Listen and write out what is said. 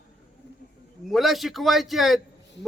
मुलं शिकवायची आहेत.